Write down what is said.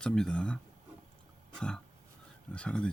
4입니다. 4. 4가 되죠.